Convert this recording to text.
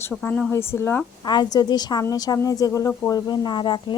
শুকানো হয়েছিল। আর যদি সামনে সামনে যেগুলো পড়বে না রাখলে।